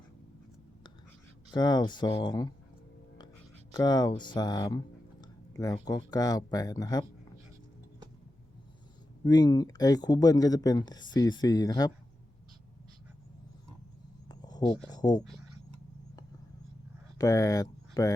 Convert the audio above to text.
92 93 แล้วก็ 98 นะครับ วิ่งไอคูเบิลก็จะเป็น 44 นะครับ 66 8 8